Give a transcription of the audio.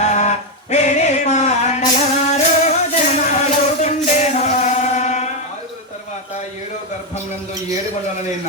వేడి కొండలవారు జనములవుతుండేను. ఆరుగురు తర్వాత ఏడో గర్భం నందు ఏడు కొండలని.